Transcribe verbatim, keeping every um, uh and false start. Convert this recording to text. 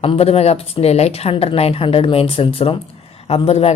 അമ്പത് mega പിക്സലിന്റെ Lite Hunter nine hundred main സെൻസറും അമ്പത്.